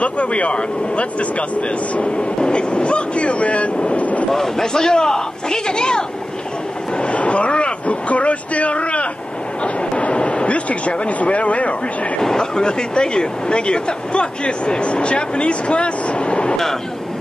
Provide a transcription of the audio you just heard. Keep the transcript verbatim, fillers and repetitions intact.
Look where we are. Let's discuss this. Hey, fuck you, man! 何そじゃろ。ふざけんじゃねえよ。ほら、ぶっ殺してやる。 You speak Japanese very well. Oh, really? Thank you. Thank you. What the fuck is this? Japanese class? Uh.